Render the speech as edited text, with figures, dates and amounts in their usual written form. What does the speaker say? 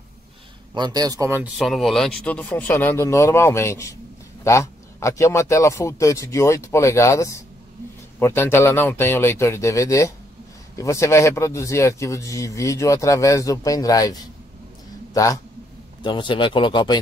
Mantém os comandos de som no volante, tudo funcionando normalmente, tá? Aqui é uma tela full touch de 8 polegadas, portanto ela não tem o leitor de DVD. E você vai reproduzir arquivos de vídeo através do pendrive, tá? Então você vai colocar o pendrive.